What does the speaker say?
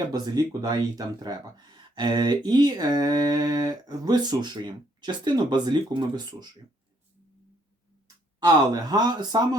Базилік, куди їй там треба. І висушуємо. Частину базиліку ми висушуємо. Але саме